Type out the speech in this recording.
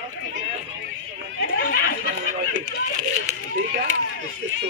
Tiga.